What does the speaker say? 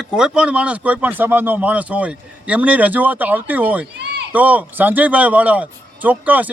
કોઈ પણ માણસ, કોઈ પણ સમાજનો માણસ હોય, એમની રજૂઆત આવતી હોય તો સંજયભાઈ વાળા ચોક્કસ.